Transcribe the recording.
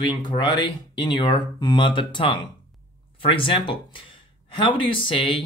Doing karate in your mother tongue. For example, how do you say